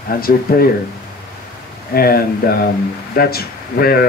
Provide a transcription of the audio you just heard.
Answered prayer. And that's where